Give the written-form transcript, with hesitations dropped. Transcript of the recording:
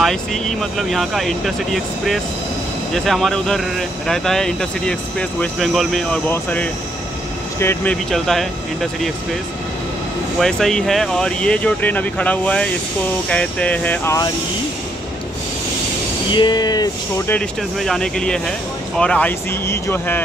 ICE मतलब यहाँ का इंटरसिटी एक्सप्रेस, जैसे हमारे उधर रहता है इंटरसिटी एक्सप्रेस वेस्ट बंगाल में और बहुत सारे स्टेट में भी चलता है इंटरसिटी एक्सप्रेस, वैसा ही है। और ये जो ट्रेन अभी खड़ा हुआ है इसको कहते हैं RE। ये छोटे डिस्टेंस में जाने के लिए है। और ICE जो है।